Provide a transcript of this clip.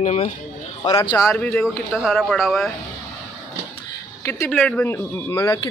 में। और अचार भी देखो कितना सारा पड़ा हुआ है। कितनी प्लेट बन, मतलब।